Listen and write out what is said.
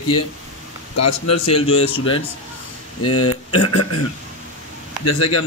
देखिए कास्टनर सेल जो है स्टूडेंट्स, जैसे कि हम